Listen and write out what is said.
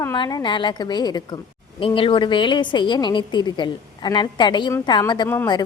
நாளாகவே இருக்கும். நீங்கள் ஒரு வேலையை செய்ய நினைத்தீர்கள், ஆனால் தடையும் தாமதமும்.